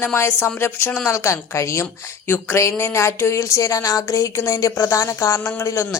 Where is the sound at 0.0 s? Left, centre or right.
Left.